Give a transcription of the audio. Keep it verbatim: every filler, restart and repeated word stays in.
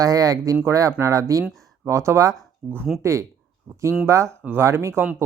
একদিন করে আপনারা দিন, অথবা ঘুঁটে কিংবা ভার্মি কম্পোস্ট।